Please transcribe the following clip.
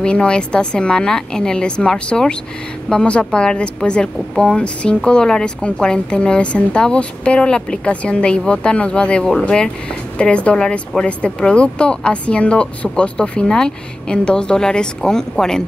Vino esta semana en el Smart Source. Vamos a pagar después del cupón $5.49, pero la aplicación de Ibotta nos va a devolver $3 por este producto, haciendo su costo final en $2.49.